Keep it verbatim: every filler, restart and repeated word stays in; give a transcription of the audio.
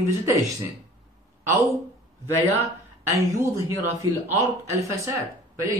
Dəyişsin. Av və ya ən yuzhira fil ard əl-fəsad, və ya.